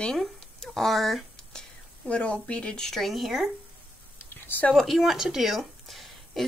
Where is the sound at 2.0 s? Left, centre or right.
Left.